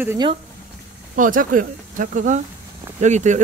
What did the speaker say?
거든요. 자크가 여기 있대요.